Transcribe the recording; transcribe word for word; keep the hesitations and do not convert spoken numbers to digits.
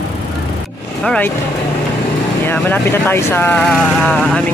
Alright. Yeah, malapit na tayo sa uh, aming